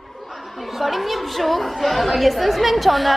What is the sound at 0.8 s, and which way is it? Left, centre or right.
Chatter, centre.